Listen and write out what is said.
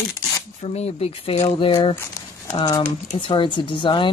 For me, a big fail there as far as the design.